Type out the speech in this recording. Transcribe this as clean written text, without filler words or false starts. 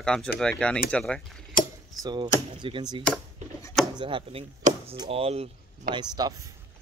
काम चल रहा है, क्या नहीं चल रहा है। So as you can see, things are happening. This is all my stuff.